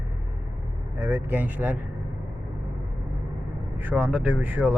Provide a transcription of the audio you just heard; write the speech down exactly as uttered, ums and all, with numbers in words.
Evet gençler. Şu anda dövüşüyorlar.